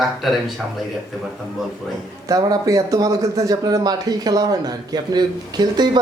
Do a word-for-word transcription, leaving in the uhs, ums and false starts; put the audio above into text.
রাগটারে আমি সামলাই রাখতে পারতাম বল ফুরাইয়া। তার মানে আপনি এত ভালো খেলতেন যে আপনার মাঠেই খেলা হয় না আর কি, আপনি খেলতেই।